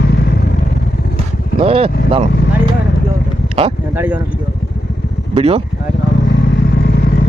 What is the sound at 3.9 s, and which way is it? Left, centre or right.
Speech, centre.